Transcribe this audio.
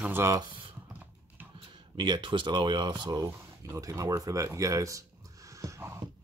Comes off. You got to twist it all the way off, so, you know, take my word for that, you guys.